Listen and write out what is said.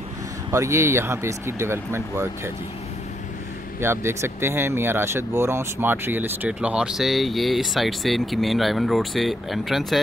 और ये यहाँ पे इसकी डेवलपमेंट वर्क है जी। ये आप देख सकते हैं, मियाँ राशिद बोल रहा हूँ smart real estate Lahore से। ये इस साइड से इनकी मेन रायविंड रोड से एंट्रेंस है।